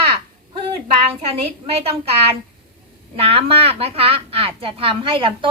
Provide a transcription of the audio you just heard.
พืชบางชนิดไม่ต้องการ น้ำมากนะคะ อาจจะทำให้ลำต้น